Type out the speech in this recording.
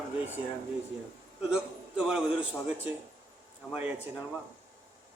જય શ્રી રામ, જય શ્રી રામ. તો તમારા બધાનું સ્વાગત છે અમારી આ ચેનલમાં.